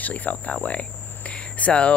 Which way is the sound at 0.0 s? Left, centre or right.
Left.